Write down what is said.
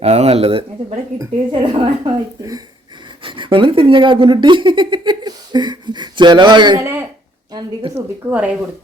അതാ നല്ലത്. എന്നിട്ട് ഇവിടെ കിട്ടിയ ചെലവായിട്ട്. ഒന്ന് തിരിഞ്ഞ കാക്കുനുട്ടി ചെലവാ. ഇന്നലെ അന്തിക്ക് സുബിക്ക് കൊറേ കൊടുത്തു.